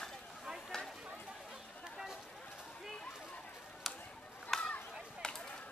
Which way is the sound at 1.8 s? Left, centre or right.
Centre.